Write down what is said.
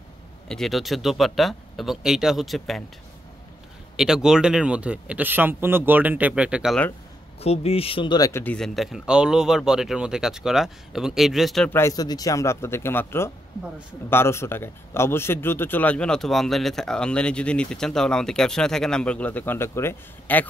এই যে এটা হচ্ছে দোপাট্টা এবং এইটা হচ্ছে প্যান্ট। এটা গোল্ডেনের মধ্যে, এটা সম্পূর্ণ গোল্ডেন টাইপের একটা কালার, খুবই সুন্দর একটা ডিজাইন। দেখেন অল ওভার বডিটার মধ্যে কাজ করা। এবং এই ড্রেসটার প্রাইসও দিচ্ছি আমরা আপনাদেরকে মাত্র 1200 টাকায়। তো অবশ্যই দ্রুত চলে আসবেন, অথবা অনলাইনে যদি নিতে চান তাহলে আমাদের ক্যাপশনে থাকা নাম্বারগুলোতে কন্ট্যাক্ট করে এখন।